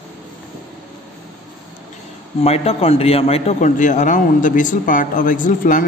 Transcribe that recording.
Mitochondria around the basal part of axial filament.